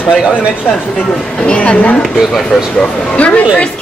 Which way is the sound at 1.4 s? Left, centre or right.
Left.